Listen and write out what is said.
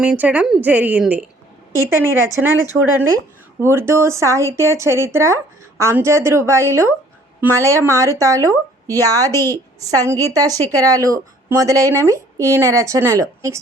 నిర్మించడం జరిగింది. ఇతని రచనలు చూడండి. ఉర్దూ సాహిత్య చరిత్ర, అంజద్ రుబాయిలు, మలయ మారుతాలు, యాది, సంగీత శిఖరాలు మొదలైనవి ఈయన రచనలు. నెక్స్ట్.